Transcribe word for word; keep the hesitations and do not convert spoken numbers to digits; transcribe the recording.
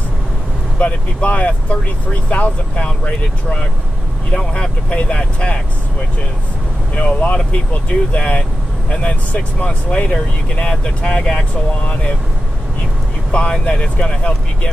But if you buy a thirty-three thousand pound rated truck, you don't have to pay that tax, which is, you know, a lot of people do that. And then six months later, you can add the tag axle on if you, you find that it's gonna help you get